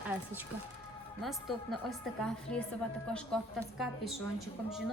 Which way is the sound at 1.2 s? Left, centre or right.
Centre.